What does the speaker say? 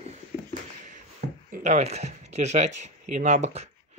Давай-ка лежать и на бок.